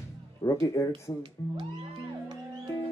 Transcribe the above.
Roky Erickson.